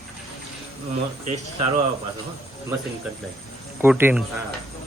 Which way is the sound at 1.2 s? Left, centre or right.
Centre.